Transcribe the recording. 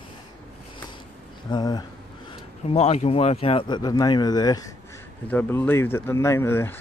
From what I can work out that the name of this is, I believe that the name of this